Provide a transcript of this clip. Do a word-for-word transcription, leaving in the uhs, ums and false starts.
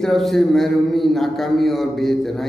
तरफ से महरूमी, नाकामी और बेइतनाई।